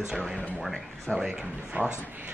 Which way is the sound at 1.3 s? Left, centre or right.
Centre.